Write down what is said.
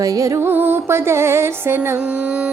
రూపదర్శనం.